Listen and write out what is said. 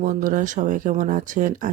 বন্ধুরা, সবাই কেমন আছেন?